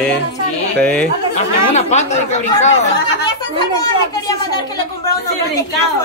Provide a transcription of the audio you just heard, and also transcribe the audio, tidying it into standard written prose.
Sí. Hasta en una pata de que brincaba. A mí hasta Salvador le quería mandar que le comprara unos Sí, brincaba.